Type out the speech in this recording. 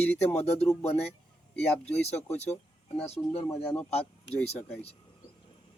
રીતે મદદરૂપ બને એ આપ જોઈ શકો છો અને આ સુંદર મજાનો પાક જોઈ શકાય છે.